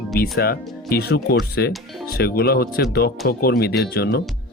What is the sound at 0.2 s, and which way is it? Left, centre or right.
Speech, left.